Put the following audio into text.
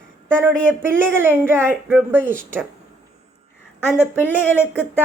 தன்னுடைய பிள்ளைகள் என்றால் ரொம்ப இஷ்டம். அந்த பிள்ளைகளுக்கு.